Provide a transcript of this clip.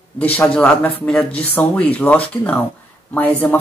Deixar de lado minha família de São Luís, lógico que não. Mas é uma